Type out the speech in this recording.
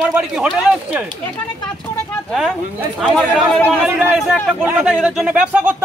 আমার বাড়ি কি হোটেলে এসছে? এখানে কাজ করে খাচ্ছে। হ্যাঁ, আমার গ্রামের বাঙালিরা এসে একটা কলকাতায় এদের জন্য ব্যবসা করতে।